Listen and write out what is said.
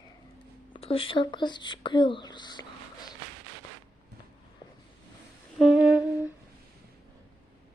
Bu şapkası çıkıyor olması lazım.